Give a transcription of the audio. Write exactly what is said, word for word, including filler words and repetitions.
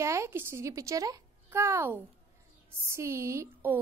क्या है, किस चीज की पिक्चर है? Cow, C O.